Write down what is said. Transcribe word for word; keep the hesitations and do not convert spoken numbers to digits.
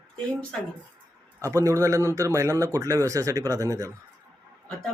तेही मी सांगेन. आपण निवडून आल्यानंतर महिलांना कुठल्या व्यवसायासाठी प्राधान्य द्याल? आता.